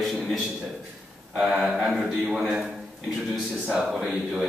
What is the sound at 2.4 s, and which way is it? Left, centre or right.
A man's voice, centre.